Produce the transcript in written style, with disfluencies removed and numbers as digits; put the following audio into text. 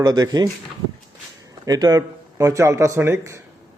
দেখি, এটা হচ্ছে আলট্রাসনিক।